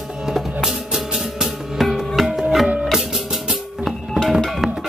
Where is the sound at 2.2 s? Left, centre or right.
Centre.